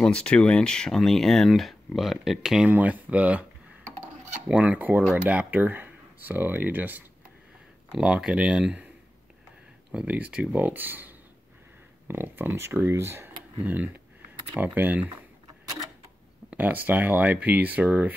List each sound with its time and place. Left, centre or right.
0.0 s speech: centre
2.7 s speech: right
4.5 s speech: centre
8.0 s speech: centre
9.9 s speech: centre; by 13.3 s right
13.6 s speech: right
16.4 s speech: right